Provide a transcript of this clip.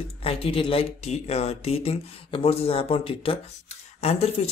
Activity like tweeting about this app on Twitter. Another feature.